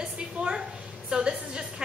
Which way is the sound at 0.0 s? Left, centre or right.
Right.